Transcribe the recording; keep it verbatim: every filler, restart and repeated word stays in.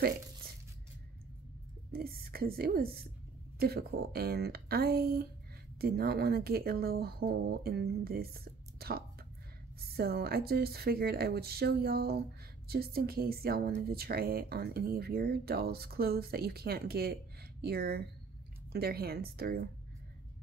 Perfect. This, because it was difficult and I did not want to get a little hole in this top. So I just figured I would show y'all just in case y'all wanted to try it on any of your dolls' clothes that you can't get your their hands through.